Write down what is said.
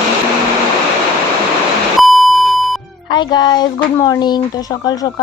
Hi guys, good morning. তো সকাল সকাল।